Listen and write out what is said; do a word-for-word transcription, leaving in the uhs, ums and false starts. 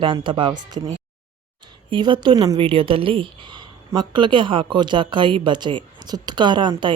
ಅಂತ ಭಾವಿಸ್ತೀನಿ. ಇವತ್ತು ನಮ್ಮ ವಿಡಿಯೋದಲ್ಲಿ ಮಕ್ಕಳಿಗೆ ಹಾಕೋ ಜಾಕಾಯಿ ಬಜೆ ಸುತ್ತಕಾರ ಅಂತ.